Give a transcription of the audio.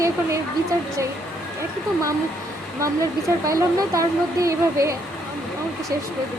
এখন এর বিচার চাই। একই তো মামলার বিচার পাইলাম না, তার মধ্যে এভাবে আমাকে শেষ করে দিল।